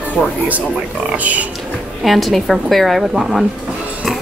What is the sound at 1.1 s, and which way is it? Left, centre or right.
Speech, right.